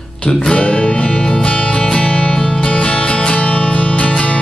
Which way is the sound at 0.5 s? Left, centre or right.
Left.